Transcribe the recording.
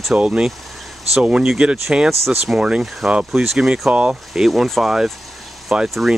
Told me. So when you get a chance this morning, please give me a call, 815-539.